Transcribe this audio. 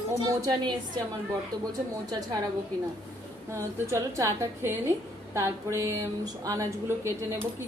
ও মোচা নিয়ে এসছে আমার বর, তো বলছে মোচা ছাড়াবো কিনা। তো চলো চাটা খেয়ে নিই, তারপরে আনাজগুলো কেটে নেবো। কি।